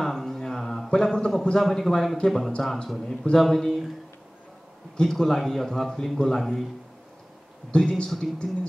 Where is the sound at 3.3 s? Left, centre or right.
Centre.